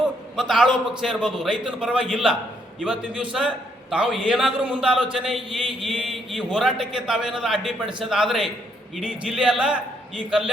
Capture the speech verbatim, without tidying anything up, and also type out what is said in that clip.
ಮತ್ತು ಆಳುವ ಪಕ್ಷ ಇರ್ಬೋದು, ರೈತನ ಪರವಾಗಿ ಇಲ್ಲ. ಇವತ್ತಿನ ದಿವಸ ತಾವು ಏನಾದರೂ ಮುಂದಾಲೋಚನೆ ಈ ಈ ಈ ಹೋರಾಟಕ್ಕೆ ತಾವೇನಾದರೂ ಅಡ್ಡಿಪಡಿಸೋದಾದರೆ ಇಡೀ ಜಿಲ್ಲೆ ಅಲ್ಲ, ಈ ಕಲ್ಯಾಣ.